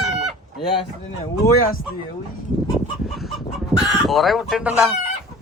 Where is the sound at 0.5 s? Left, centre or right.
Centre.